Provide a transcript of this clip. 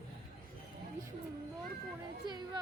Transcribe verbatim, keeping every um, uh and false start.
কি সুন্দর করেছে।